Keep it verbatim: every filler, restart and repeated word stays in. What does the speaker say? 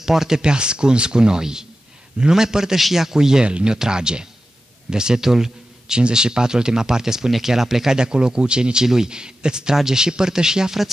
Poarte pe ascuns cu noi. Nu numai părtășia cu El ne-o trage. Versetul cincizeci și patru, ultima parte, spune că El a plecat de acolo cu ucenicii lui. Îți trage și părtășia frățească.